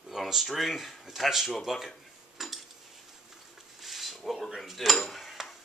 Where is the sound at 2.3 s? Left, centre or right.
Centre.